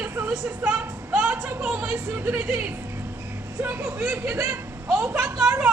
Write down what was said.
Yasalaşırsa daha çok olmayı sürdüreceğiz. Çünkü bu ülkede avukatlar var.